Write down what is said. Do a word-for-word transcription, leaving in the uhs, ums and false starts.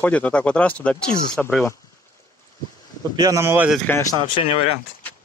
Ходит вот так вот раз туда, пиздец, с обрыва. Тут пьяному лазить, конечно, вообще не вариант.